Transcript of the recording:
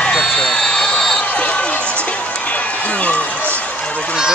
But they're going to